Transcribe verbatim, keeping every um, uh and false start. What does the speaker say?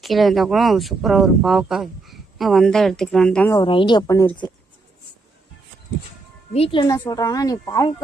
கீழே இருந்தால் கூட சூப்பராக ஒரு பாவக்காய் வந்தால் எடுத்துக்கலான்னு தாங்க ஒரு ஐடியா பண்ணியிருக்கு. வீட்டில் என்ன சொல்கிறாங்கன்னா, நீ பாவக்காய்.